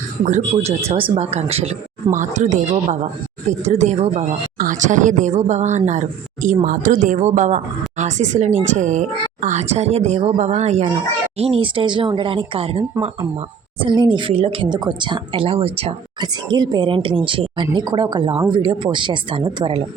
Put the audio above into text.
గురు పూజోత్సవ శుభాకాంక్షలు. మాతృదేవోభవ, పితృదేవోభవ, ఆచార్య దేవోభవ అన్నారు. ఈ మాతృదేవోభవ ఆశీస్సుల నుంచే ఆచార్య దేవోభవ అయ్యాను. నేను ఈ స్టేజ్లో ఉండడానికి కారణం మా అమ్మ. అసలు నేను ఈ ఫీల్డ్లోకి ఎందుకు వచ్చా, ఎలా వచ్చా, ఒక సింగిల్ పేరెంట్ నుంచి అన్నీ కూడా ఒక long video post చేస్తాను త్వరలో.